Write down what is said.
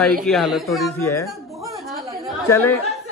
भाई की हालत थोड़ी सी है। बहुत अच्छा लग रहा है। चले।